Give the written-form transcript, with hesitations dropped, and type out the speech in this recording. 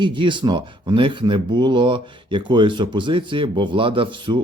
І дійсно, в них не було якоїсь опозиції, бо влада всю